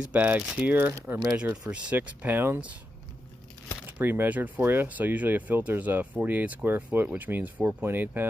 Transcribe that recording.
These bags here are measured for 6 pounds. It's pre-measured for you. So usually a filter is 48 square foot, which means 4.8 pounds.